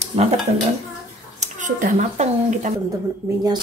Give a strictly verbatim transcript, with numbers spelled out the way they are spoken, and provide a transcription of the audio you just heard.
Mantap teman-teman. Sudah mateng kita teman-teman, mie-nya.